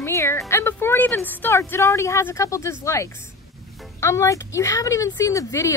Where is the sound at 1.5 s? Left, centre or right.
Left.